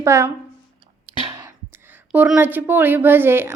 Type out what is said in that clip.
पुरणाची पोळी, भजे.